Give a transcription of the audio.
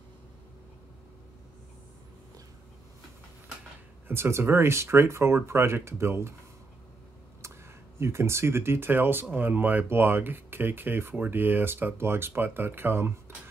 And so it's a very straightforward project to build. You can see the details on my blog, kk4das.blogspot.com.